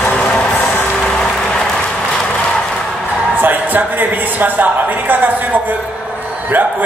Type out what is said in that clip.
さあ、1着でフィニッシュしましたアメリカ合衆国ブラック。